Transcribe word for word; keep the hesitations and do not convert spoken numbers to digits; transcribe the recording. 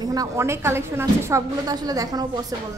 এখানে অনেক কালেকশন আছে, সবগুলো তো আসলে দেখানো পসিবল।